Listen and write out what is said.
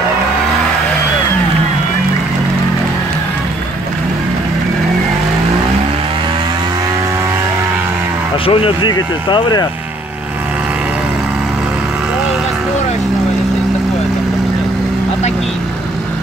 А что у него двигатель? Таврия? Пол восьмерочного или что-то такое там. А такие.